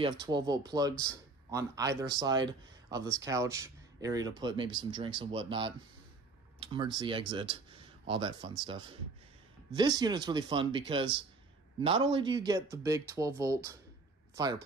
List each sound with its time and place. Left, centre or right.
0.0 s speech: centre